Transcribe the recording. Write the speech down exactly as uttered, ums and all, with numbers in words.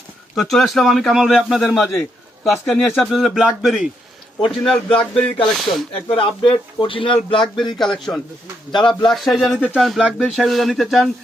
তো চলে আসলাম আমি কামাল ভাই আপনাদের মাঝে। তো আজকে নিয়ে এসেছি আপনাদের ব্ল্যাকবেরি, অরিজিনাল ব্ল্যাকবেরির কালেকশন, একবার update original blackberry collection. যারা ব্ল্যাক সাইজা নিতে চান, ব্ল্যাকবেরি সাইজা নিতে চান।